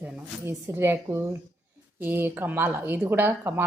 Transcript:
ఈ సిర్రాకు, ఈ కమాల, ఇది కూడా కమాల.